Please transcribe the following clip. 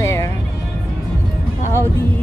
There. Howdy.